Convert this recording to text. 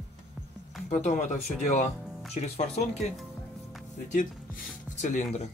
Потом это все дело через форсунки летит в цилиндры.